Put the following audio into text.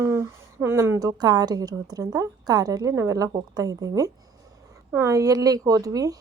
ನಮ್ಮದು ಕಾರ್ ಇರೋದ್ರಿಂದ ಕಾರಲ್ಲಿ ನಾವೆಲ್ಲ ಹೋಗ್ತಾ ಇದ್ದೀವಿ. ಎಲ್ಲಿಗೆ ಹೋದ್ವಿ?